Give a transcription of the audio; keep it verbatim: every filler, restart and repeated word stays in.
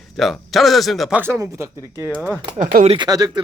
자, 잘하셨습니다. 박수 한번 부탁드릴게요. 우리 가족들.